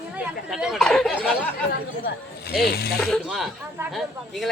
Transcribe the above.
தட்ட மாட்டேன். நிஜமாலும்? ஏய், தட்ட சொல்லட்டுமா? நீங்களா?